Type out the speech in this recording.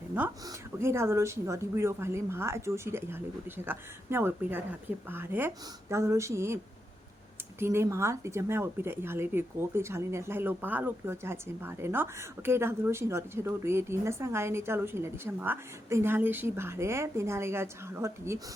နော်။ Okay ဒါဆိုလို့ရှိရင်တော့ဒီဗီဒီယိုဖိုင်လေးမှာအကျိုးရှိတဲ့အရာလေးကိုတစ်ချက်ကမျှဝေပေးထားတာဖြစ်ပါတယ်။ဒါဆိုလို့ရှိရင်ဒီနေ့မှာဒီကျမျှဝေပေးတဲ့အရာလေးတွေကိုသေချာလေးနဲ့လိုက်လို့ပါလို့ပြောကြခြင်းပါတယ်နော်။ Okay ဒါဆိုလို့ရှိရင်တော့ဒီချက်တို့တွေဒီ25ရက်နေ့ကြာလို့ရှိရင်လည်းဒီချက်မှာသင်တန်းလေးရှိပါတယ်။သင်တန်းလေးကကျတော့ဒီ